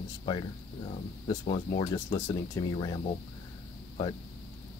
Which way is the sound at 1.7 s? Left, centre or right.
Centre.